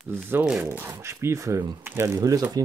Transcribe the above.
So, Spielfilm. Ja, die Hülle ist auf jeden